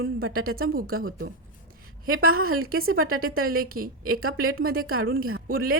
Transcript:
बटाट्याचा भुगा होतो. हे पहा, हलकेसे बटाटे तळले की एका प्लेटमध्ये काढून घ्या. उरले.